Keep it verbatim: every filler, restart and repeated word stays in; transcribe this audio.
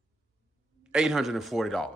eight hundred forty dollars.